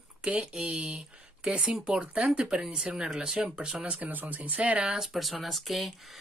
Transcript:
Que es importante para iniciar una relación. Personas que no son sinceras, personas que